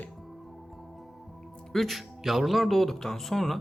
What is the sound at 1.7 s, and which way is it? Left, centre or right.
Speech, centre.